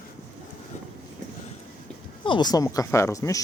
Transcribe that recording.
Ну, в основному кафе розміщено.